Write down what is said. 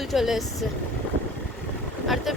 চলে এসছে। আর তো।